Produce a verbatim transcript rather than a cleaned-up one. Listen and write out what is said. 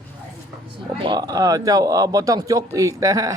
เอ่อเจ้าเอ่อบ่ต้องจกอีกนะฮะ